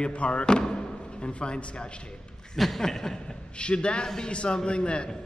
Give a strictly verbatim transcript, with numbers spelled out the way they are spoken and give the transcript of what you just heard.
Apart and find Scotch tape. Should that be something that